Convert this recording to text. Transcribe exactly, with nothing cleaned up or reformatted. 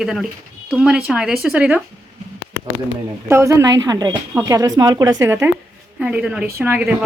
ಇದೆ ನೋಡಿ, ತುಂಬಾ ಚೆನ್ನಾಗಿದೆ. ಎಷ್ಟು ಸರ್ ಇದು? Thousand nine hundred. Thousand nine hundred, okay. ಅದರ ಸ್ಮಾಲ್ ಕೂಡ ಸಿಗುತ್ತೆ. ಆ್ಯಂಡ್ ಇದು ನೋಡಿ, ಎಷ್ಟು ಚೆನ್ನಾಗಿದೆ.